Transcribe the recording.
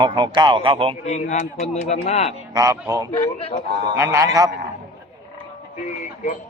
669ครับผม ทีมงานคนเมืองอำนาจ ครับผม มันๆครับ